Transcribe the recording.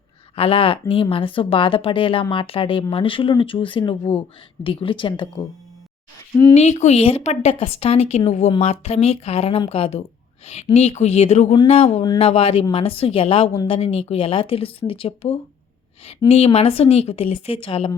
అలా నీ మనసు బాధపడేలా మాట్లాడే మనుషులను చూసి నువ్వు దిగులు చెందకు. నీకు ఏర్పడ్డ కష్టానికి నువ్వు మాత్రమే కారణం కాదు. నీకు ఎదురుగున్నా ఉన్నవారి మనసు ఎలా ఉందని నీకు ఎలా తెలుస్తుంది చెప్పు? నీ మనసు నీకు తెలిస్తే చాలమ్మా.